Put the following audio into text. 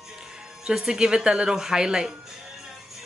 Just to give it that little highlight.